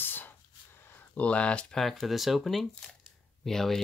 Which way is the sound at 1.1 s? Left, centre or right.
Left.